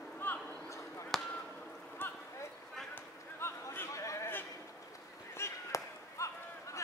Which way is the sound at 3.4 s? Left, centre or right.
Left.